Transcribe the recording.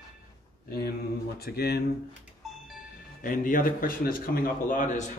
And once again, and the other question that's coming up a lot is,